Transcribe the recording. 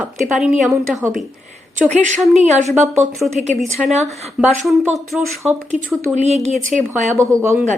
ভাবতে পারিনি এমনটা হবে। চোখের সামনেই আসবাবপত্র থেকে বিছানা, বাসনপত্র সবকিছু তলিয়ে গিয়েছে ভয়াবহ গঙ্গা।